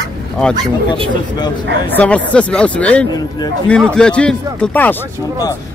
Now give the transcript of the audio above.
أنتم كتشوفوا 06 77 32 13.